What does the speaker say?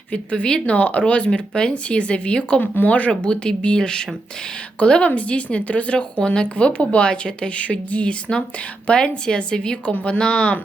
Відповідно, розмір пенсії за віком може бути більшим. Коли вам здійснять розрахунок, ви побачите, що дійсно пенсія за віком вона